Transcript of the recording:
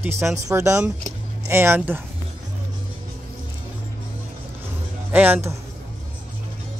Cents for them, and.